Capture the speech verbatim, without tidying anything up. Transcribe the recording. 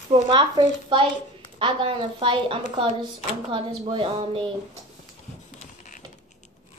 For my first fight, I got in a fight. I'm gonna call this. I'm gonna call this boy um name.